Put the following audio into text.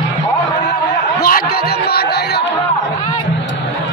बहुत गजब मार टाइगर।